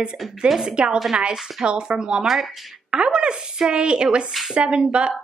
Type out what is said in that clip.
Is this galvanized pail from Walmart. I want to say it was $7.